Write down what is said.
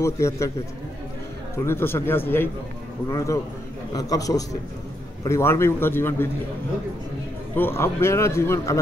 वो 73 के थे, तो उन्होंने तो संन्यास लिया ही, उन्होंने तो कब सोचते, परिवार में ही उनका जीवन बीत गया। तो अब मेरा जीवन अलग।